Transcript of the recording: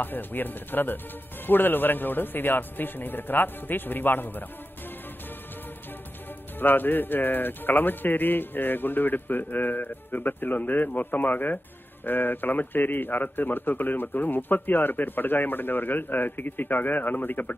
உயர்ந்திருக்கிறது. கூடுதல் விவரங்களோடு செய்தியாளர் சுதீஷ் இணைந்திருக்கிறார். சுதீஷ், விரிவான விவரம். அதாவது களமச்சேரி குண்டுவெடிப்பு விபத்தில் வந்து மொத்தமாக களமச்சேரி அரசு மருத்துவக் கல்லூரி மருத்துவமனையில் 36 பேர் படுகாயமடைந்தவர்கள் சிகிச்சைக்காக அனுமதிக்கப்பட்டு.